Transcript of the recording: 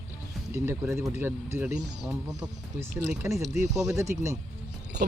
ডিনটা করে দিব, দুইটা ডিন অন পর্যন্ত কইছে, লেখা নিছে দিয়ে কবে ঠিক নেই।